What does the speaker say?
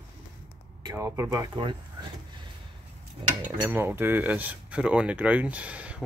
Caliper back on. And then what I'll do is put it on the ground.